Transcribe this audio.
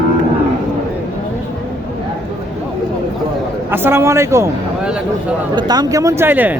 আসসালামু আলাইকুম। এটার দাম কেমন চাইলেন?